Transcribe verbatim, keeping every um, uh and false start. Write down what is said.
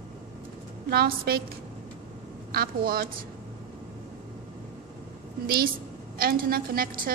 Long stick upward. This antenna connector.